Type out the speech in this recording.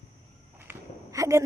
Hagan.